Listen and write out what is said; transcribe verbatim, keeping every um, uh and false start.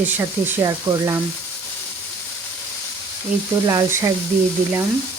সাথে শেয়ার করলাম। এই তো লাল শাক দিয়ে দিলাম।